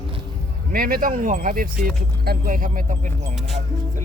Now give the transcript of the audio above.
ไม่ต้องห่วงครับ FC ทุกการกล้วยครับไม่ต้องเป็นห่วงนะครับ